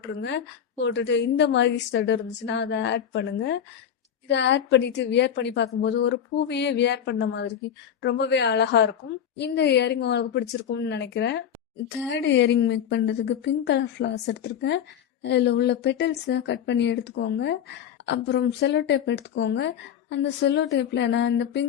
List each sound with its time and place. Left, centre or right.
0.0 s a woman's voice: left